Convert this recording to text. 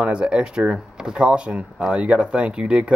As an extra precaution, you got to think you did cut.